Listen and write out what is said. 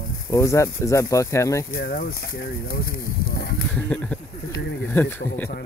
What was that? Is that buck hammock? Yeah, that was scary. That wasn't even fun. I think you're gonna get hit the whole time.